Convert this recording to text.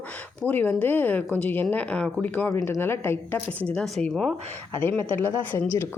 பூரி வந்து கொஞ்சம் எண்ணெய் குடிக்கும் அப்படின்றதுனால டைட்டாக பிசைஞ்சு தான் செய்வோம். அதே மெத்தடில் தான் செஞ்சுருக்கோம்.